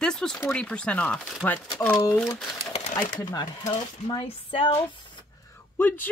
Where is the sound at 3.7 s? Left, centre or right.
Left.